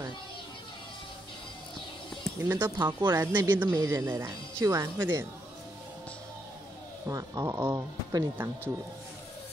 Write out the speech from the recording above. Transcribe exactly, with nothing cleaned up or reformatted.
你们都跑过来，那边都没人了啦，去玩，快点！哇哦哦，被你挡住了。